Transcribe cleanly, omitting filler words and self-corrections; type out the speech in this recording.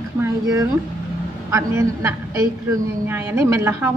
ខ្មែរយើងអត់មានដាក់អីគ្រឿងញញ៉ៃអានេះមិនល្ហុង។